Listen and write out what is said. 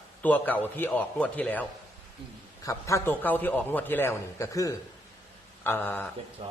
ตัวเก่าที่ออกงวดที่แล้ว ครับ ถ้าตัวเก่าที่ออกงวดที่แล้วนี่ก็คือ 72